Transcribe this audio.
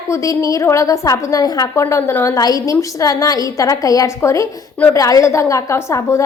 ಕುದಿ ನೀರೊಳಗೆ ಸಾಬುದಾನಿ ಹಾಕೊಂಡು ಒಂದು 5 ನಿಮಿಷನ ಈ ಥರ ಕೈಯಾಡ್ಸ್ಕೊರಿ. ನೋಡ್ರಿ, ಅಳ್ಳದಂಗೆ ಹಾಕಾವ ಸಾಬುದಾನಿ.